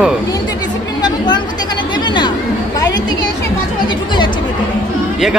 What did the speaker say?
কিন্তু ডিসিপ্লিন ভাবে গ্রহণ করতে এখানে দেবে না, বাইরে থেকে এসে মাঝে মাঝে ঢুকে যাচ্ছে ভেতরে।